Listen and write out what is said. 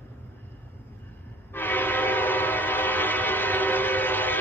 (no speech)